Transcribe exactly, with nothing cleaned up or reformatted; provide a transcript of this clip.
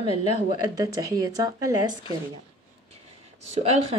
له وأدى التحية العسكرية. السؤال.